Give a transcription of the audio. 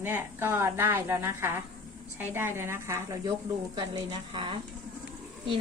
เนี่ยก็ได้แล้วนะคะ ใช้ได้แล้วนะคะ เรายกดูกันเลยนะคะ นี่